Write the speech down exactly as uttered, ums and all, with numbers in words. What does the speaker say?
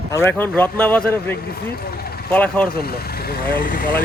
আমরা এখন রত্না বাজারে ব্রেক দিছি কলা খাওয়ার জন্য। ভাই অলরেডি কলা।